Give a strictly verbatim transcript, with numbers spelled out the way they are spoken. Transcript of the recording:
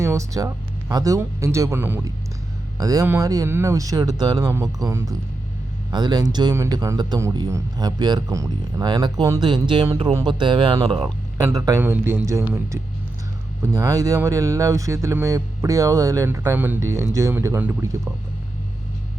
யோசித்தா அதுவும் என்ஜாய் பண்ண முடியும். அதே மாதிரி என்ன விஷயம் எடுத்தாலும் நமக்கு வந்து அதில் என்ஜாய்மெண்ட்டு கண்டெத்த முடியும், ஹாப்பியாக இருக்க முடியும். ஏன்னா எனக்கு வந்து என்ஜாய்மெண்ட் ரொம்ப தேவையான ஒரு ஆள், என்டர்டைன்மெண்ட்டு, என்ஜாய்மெண்ட்டு. இப்போ நான் இதே மாதிரி எல்லா விஷயத்துலையுமே எப்படியாவது அதில் என்டர்டைன்மெண்ட்டு, என்ஜாய்மெண்ட்டு கண்டுபிடிக்க பார்ப்பேன்.